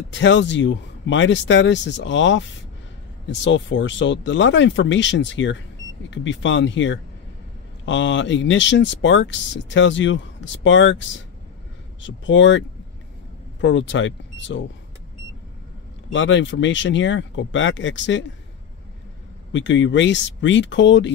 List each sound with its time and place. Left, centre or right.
0.1 s speech: left
16.1 s speech: left
19.5 s speech: left